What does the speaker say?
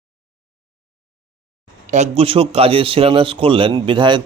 একগুচ্ছ কাজের শিলান্যাস করলেন বিধায়ক।